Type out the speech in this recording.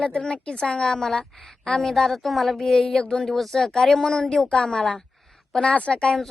तर नक्की सांगा आम्हाला. आम्ही दादा तुम्हाला बी एक दोन दिवस सहकार्य म्हणून देऊ कामाला, पण असं कायम.